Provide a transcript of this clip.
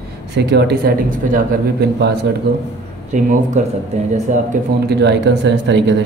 Security settings पे जाकर भी पिन पासवर्ड को रिमूव कर सकते हैं। जैसे आपके फ़ोन के जो आइकन्स हैं इस तरीके से।